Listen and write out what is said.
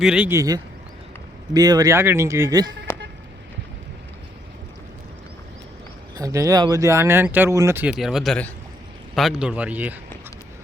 રહી ગઈ છે, બે વરી આગળ નીકળી ગઈ. એટલે જો આ બધી આને ચરવું નથી અત્યારે, વધારે ભાગદોડ વાળી છે.